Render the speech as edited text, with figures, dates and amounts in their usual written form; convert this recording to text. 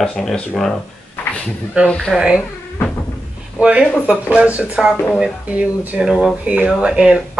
On Instagram. Okay. Well, it was a pleasure talking with you, General Hill, and